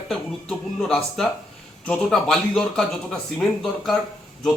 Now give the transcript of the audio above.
একটা গুরুত্বপূর্ণ রাস্তা, যতটা বালি দরকার, যতটা সিমেন্ট দরকার, যত।